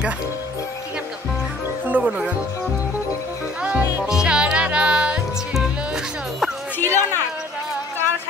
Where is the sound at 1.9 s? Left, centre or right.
Centre.